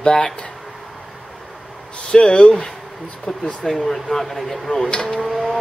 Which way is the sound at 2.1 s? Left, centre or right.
Left.